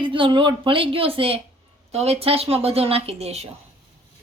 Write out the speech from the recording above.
રીતનો લોટ ભળી ગયો છે, તો હવે છાશમાં બધો નાખી દેશું.